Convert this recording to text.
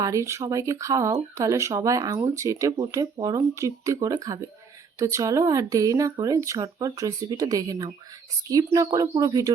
বাড়ির সবাইকে খাওয়াও, তাহলে সবাই আঙুল চেটে পুটে পরম তৃপ্তি করে খাবে। তো চলো আর দেরি না করে ঝটপট রেসিপিটা দেখে নাও, স্কিপ না করে পুরো ভিডিও।